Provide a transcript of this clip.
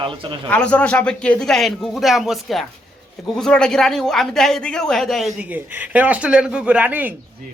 আলোচনা সাপেক্ষে। এদিকে আহেন, গুগু দেখা মস্কা। গুগু জোড়াটা কি রানিং? আমি দেখাই এদিকে, ও হ্যাঁ দেখাই এদিকে। Australian গুগু running.